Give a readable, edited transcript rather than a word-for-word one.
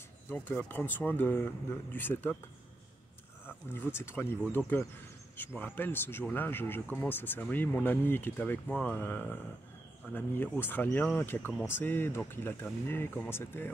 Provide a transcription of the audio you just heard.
Donc prendre soin du setup au niveau de ces trois niveaux. Donc je me rappelle ce jour-là, je commence la cérémonie, mon ami qui est avec moi, un ami australien qui a commencé, donc il a terminé, comment c'était?